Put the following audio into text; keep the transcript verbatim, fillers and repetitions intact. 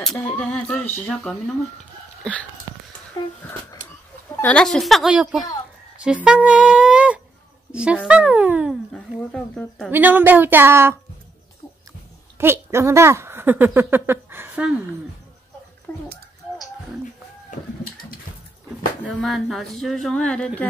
Đây đây tôi chỉ cho có mình nó mà. Nó là sự phăng ôi bố. Sự phăng à. Sự phăng. Mình nó luôn bèo chào. Thị đúng không ta? Phăng. Đâu mà nó chỉ cho giống à đây.